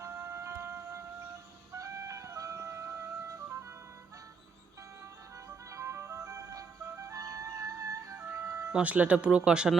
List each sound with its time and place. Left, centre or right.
0.0 s music: right
5.7 s music: right
8.7 s speech: right